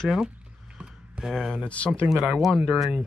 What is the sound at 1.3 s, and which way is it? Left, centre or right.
Speech, centre.